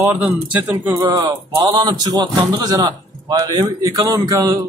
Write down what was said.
Товардын чет өлкөгө бааланып чыгып аткандыгы жана баягы экономика.